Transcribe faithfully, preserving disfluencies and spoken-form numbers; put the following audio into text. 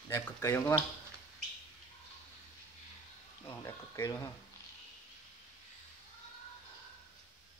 Đẹp cực kỳ luôn các bác. Đẹp cực kỳ luôn ha.